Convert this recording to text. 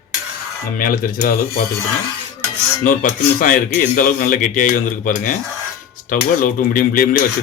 நம்ம மேலே தெரிச்சிடாத அளவுக்கு பார்த்துக்கிட்டுங்க. இன்னொரு 10 நிமிஷம் ஆயிருக்கு. எந்த அளவுக்கு நல்லா கெட்டியாகி வந்திருக்கு பாருங்கள். ஸ்டவ்வை low to medium ஃப்ளேம்லேயே வச்சு.